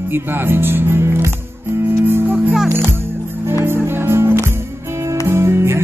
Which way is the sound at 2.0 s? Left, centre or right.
Right.